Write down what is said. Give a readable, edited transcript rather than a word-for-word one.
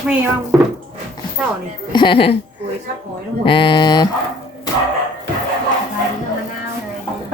แม่ว่า เช้านี่ โอ้ยชักหอยลง เออ สบายดีมะนาว.